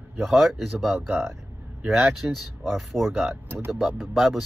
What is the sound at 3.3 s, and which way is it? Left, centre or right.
Speech, right.